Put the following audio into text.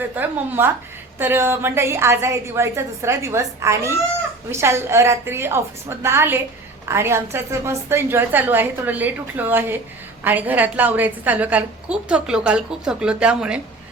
येतोय मम्मा. तर मंडळी, आज आहे दिवाळीचा दुसरा दिवस आणि विशाल रात्री ऑफिसमधनं आले आणि आमचाच मस्त एन्जॉय चालू आहे. थोडं लेट उठलो आहे आणि घरातलं आवरायचं चालू आहे. काल खूप थकलो, काल खूप थकलो त्यामुळे.